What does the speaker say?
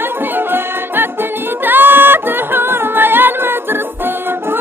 الدنيا تات حرمة يا المدرسين.